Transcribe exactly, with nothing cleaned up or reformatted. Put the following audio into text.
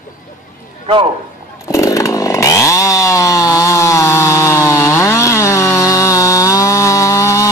Go.